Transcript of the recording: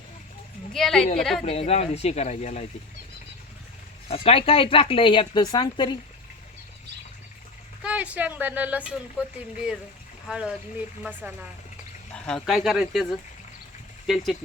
गेलाय ते राहू दे तिकडं. कपडे जाऊ दे, शिकाराय गेलाय ते. काय काय टाकलंय ह्यात तर सांग तरी. काय शेंगदाणा, लसूण, कोथिंबीर, हळद, मीठ, मसाला. हा, काय करायचं त्याचं? तेल चटणी.